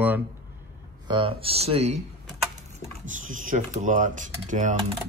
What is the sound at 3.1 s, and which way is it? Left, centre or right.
Speech, right.